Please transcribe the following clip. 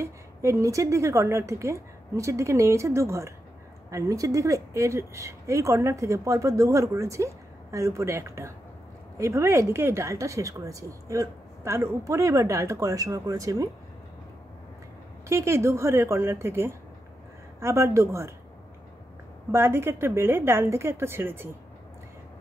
এর নিচের দিকে কর্নার থেকে নিচের দিকে নেমেছে দু ঘর, আর নিচের দিকে এর এই কর্নার থেকে পরপর দু ঘর করেছি আর উপরে একটা। এইভাবে এদিকে এই ডালটা শেষ করেছি। এবার তার উপরে এবার ডালটা করার সময় করেছি আমি ঠিক এই দু ঘরের কর্নার থেকে আবার দু ঘর, বাঁ দিকে একটা বেড়ে ডান দিকে একটা ছেড়েছি।